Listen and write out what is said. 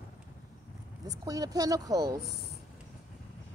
This Queen of Pentacles.